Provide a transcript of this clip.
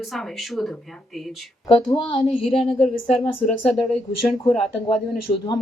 સામે શોધ અભિયાન તેજ. કથુઆ અને હીરાનગર વિસ્તારમાં સુરક્ષા દળોએ ઘૂસણખોર આતંકવાદીઓને શોધવા.